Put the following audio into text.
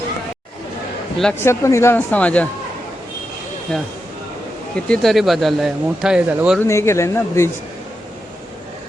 लक्षात पण इला नसता माझ्या. या कितीतरी बदललं आहे, मोठा हे झालं. वरून हे केलंय ना ब्रिज.